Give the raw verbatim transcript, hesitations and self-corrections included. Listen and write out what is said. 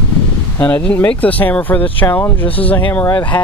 And I didn't make this hammer for this challenge. This is a hammer I've had.